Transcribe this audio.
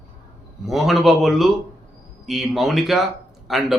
మోహన్ బాబు వాళ్ళు ఈ మౌనిక అండ్.